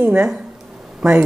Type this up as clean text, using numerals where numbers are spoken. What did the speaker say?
Né? Mas.